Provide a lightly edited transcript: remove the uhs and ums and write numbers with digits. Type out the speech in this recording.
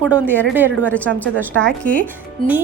ಕೂಡ ಒಂದು 2-2.5 ಚಮಚದಷ್ಟು ಹಾಕಿ.